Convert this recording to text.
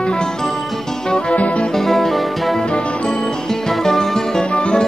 (no speech)